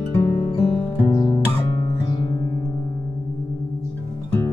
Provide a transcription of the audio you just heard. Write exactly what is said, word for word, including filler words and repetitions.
(no speech)